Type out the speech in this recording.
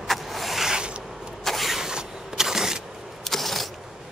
(no speech)